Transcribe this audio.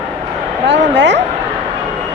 బాగుందా?